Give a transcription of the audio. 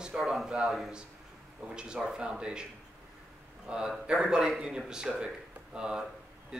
Start on values, which is our foundation. Everybody at Union Pacific is